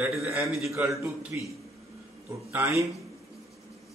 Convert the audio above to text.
That is n is equal to 3। तो time.